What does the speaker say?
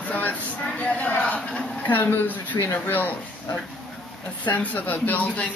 So it's kind of moves between a sense of a building.